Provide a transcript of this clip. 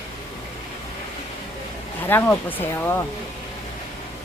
다랑어 보세요.